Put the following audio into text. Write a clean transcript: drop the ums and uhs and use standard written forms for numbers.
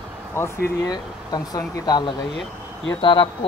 और फिर ये टंगस्टन की तार लगाइए। ये तार आपको